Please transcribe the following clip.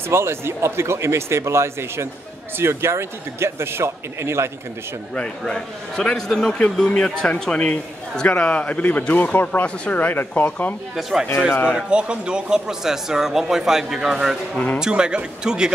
As well as the optical image stabilization, so you're guaranteed to get the shot in any lighting condition. Right, right. So that is the Nokia Lumia 1020. It's got a, I believe, a dual-core processor, right, at Qualcomm? That's right. And so it's got a Qualcomm dual-core processor, 1.5 gigahertz, 2 gigabytes.